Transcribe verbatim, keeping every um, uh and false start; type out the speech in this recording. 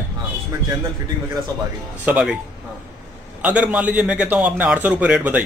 हाँ, उसमें channel fitting वगैरह सब आ गई। सब आ गई। हाँ, अगर मान लीजिए मैं कहता हूँ आपने आठ सौ रुपये रेट बताई।